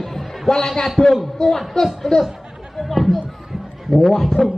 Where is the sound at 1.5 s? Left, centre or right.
Centre.